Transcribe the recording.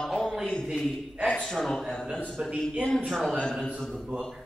Only the external evidence, but the internal evidence of the book.